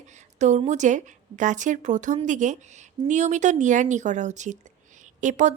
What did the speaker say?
তরমুজের গাছের প্রথম দিকে নিয়মিত নিড়ানি করা উচিত। এ।